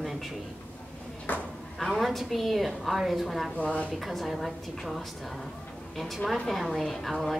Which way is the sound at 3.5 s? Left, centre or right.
Left.